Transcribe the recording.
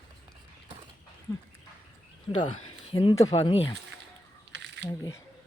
ഉണ്ടോ, എന്ത് ഭംഗിയാണ്. നോക്കി.